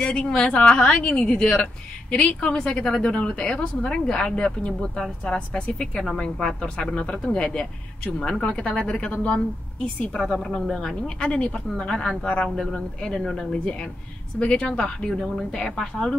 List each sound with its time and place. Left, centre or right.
0.0 s a woman's voice: centre
1.3 s a woman's voice: centre